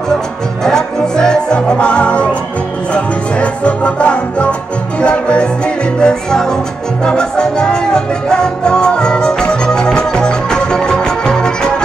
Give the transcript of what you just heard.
Veracruz es afamado, San Luis es otro tanto, Hidalgo es mi lindo estado, Nahuasana yo te canto.